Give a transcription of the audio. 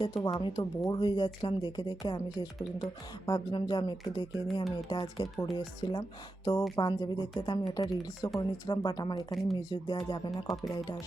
তো আমি তো বোর হয়ে যাচ্ছিলাম দেখে দেখে। আমি শেষ পর্যন্ত ভাবছিলাম যে আমি একটু দেখিয়ে নিই, আমি এটা আজকে পরে এসেছিলাম। তো পাঞ্জাবি দেখতে তো আমি একটা রিলসও করে নিচ্ছিলাম, বাট আমার এখানে মিউজিক দেওয়া যাবে না, কপিরাইট।